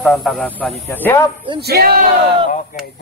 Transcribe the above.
Tantangan selanjutnya. Siap? Siap. Oke.